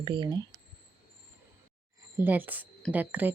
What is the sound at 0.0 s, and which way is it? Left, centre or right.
Speech, centre.